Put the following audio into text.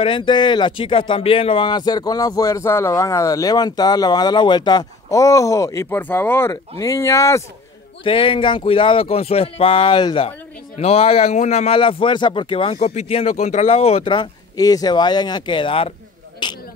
Diferente, las chicas también lo van a hacer con la fuerza, la van a levantar, la van a dar la vuelta. Ojo, y por favor, niñas, tengan cuidado con su espalda. No hagan una mala fuerza porque van compitiendo contra la otra y se vayan a quedar.